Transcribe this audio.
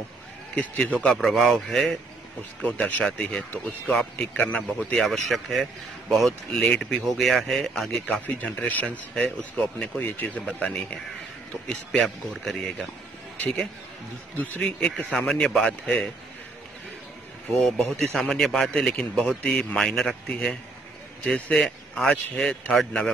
किस चीज़ों का प्रभाव है उसको दर्शाती है, तो उसको आप ठीक करना बहुत ही आवश्यक है। बहुत लेट भी हो गया है, आगे काफ़ी जनरेशन्स है, उसको अपने को ये चीज़ें बतानी है, तो इस पे आप गौर करिएगा, ठीक है। दूसरी एक सामान्य बात है, वो बहुत ही सामान्य बात है लेकिन बहुत ही मायने रखती है। जैसे आज है 3 नवंबर।